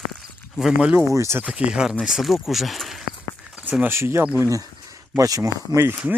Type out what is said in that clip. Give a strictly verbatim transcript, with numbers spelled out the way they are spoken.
Вимальовується такий гарний садок уже. Це наші яблуні. Бачимо, ми їх не